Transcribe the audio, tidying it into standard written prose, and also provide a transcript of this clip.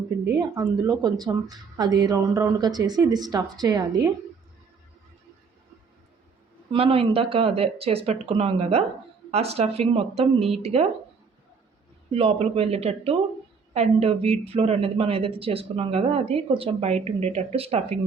పిండి అందులో కొంచెం అది రౌండ్ రౌండ్గా చేసి ఇది స్టఫ్ చేయాలి. మనం ఇందాక అదే చేసి పెట్టుకున్నాం కదా, ఆ స్టఫింగ్ మొత్తం నీట్గా లోపలికి వెళ్ళేటట్టు and wheat flour అనేది మనం ఏదైతే చేసుకున్నాం కదా అది కొంచెం బయట ఉండేటట్టు స్టఫింగ్.